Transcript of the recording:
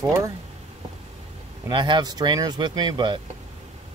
And I have strainers with me, but